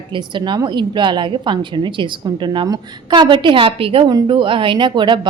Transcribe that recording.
ఇస్తున్నాము, ఇంట్లో అలాగే ఫంక్షన్ చేసుకుంటున్నాము. కాబట్టి హ్యాపీగా ఉండు. అయినా కూడా.